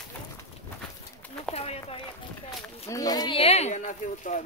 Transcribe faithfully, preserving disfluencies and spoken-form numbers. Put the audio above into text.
No estaba yo todavía con ustedes. Muy bien.